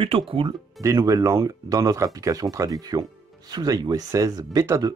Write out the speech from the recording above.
Plutôt cool, des nouvelles langues dans notre application traduction sous iOS 16 bêta 2.